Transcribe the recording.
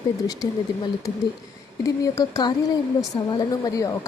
దృష్టి అనేది మళ్ళుతుంది. ఇది మీ యొక్క కార్యాలయంలో సవాళ్ళను మరియు